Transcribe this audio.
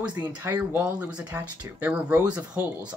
Was the entire wall it was attached to. There were rows of holes.